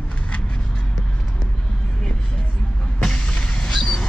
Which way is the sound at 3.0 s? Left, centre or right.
Left.